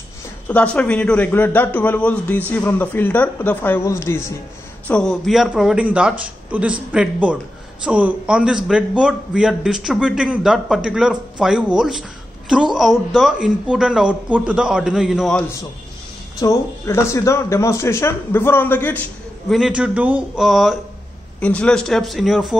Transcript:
So that's why we need to regulate that 12 volts DC from the filter to the 5 volts DC. So we are providing that to this breadboard. So on this breadboard we are distributing that particular 5 volts throughout the input and output to the Arduino Uno also. So let us see the demonstration. Before on the kit, we need to do initial steps in your phone.